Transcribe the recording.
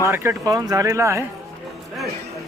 Market पाहून झालेलं आहे.